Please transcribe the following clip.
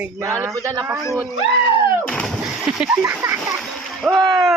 Marami po dyan, napasut. Oh!